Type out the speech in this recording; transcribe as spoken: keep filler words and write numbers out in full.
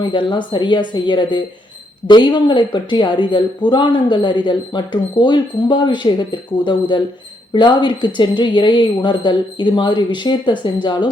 இதெல்லாம் சரியாக செய்யறது, தெய்வங்களை பற்றி அறிதல், புராணங்கள் அறிதல் மற்றும் கோயில் கும்பாபிஷேகத்திற்கு உதவுதல், விழாவிற்கு சென்று இறையை உணர்தல், இது மாதிரி விஷயத்தை செஞ்சாலும்.